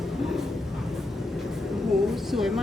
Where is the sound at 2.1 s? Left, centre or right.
Centre.